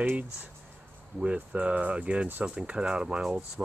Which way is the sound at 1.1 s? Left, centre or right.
Right.